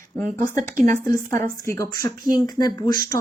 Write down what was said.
Kosteczki na styl Swarovskiego, przepiękne, błyszczące.